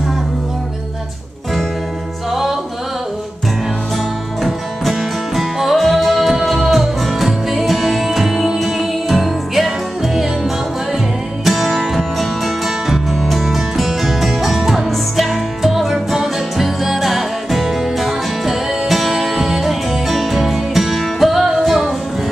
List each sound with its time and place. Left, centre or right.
3.9 s music: centre